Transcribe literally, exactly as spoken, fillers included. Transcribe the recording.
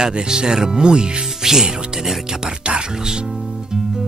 Ha de ser muy fiero tener que apartarlos.